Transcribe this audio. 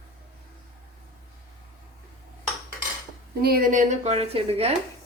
ഇനി ഇതിനെ ഒന്ന് കുഴച്ചെടുക്കുക.